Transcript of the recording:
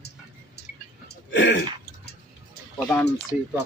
Pradhan Shri.